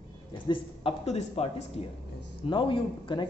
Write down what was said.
Yes, this up to this part is clear. Yes. Now you connect.